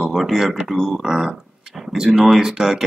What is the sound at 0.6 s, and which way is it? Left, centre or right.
Speech, centre.